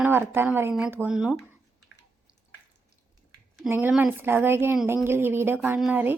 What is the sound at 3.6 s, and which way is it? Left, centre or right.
Speech, right.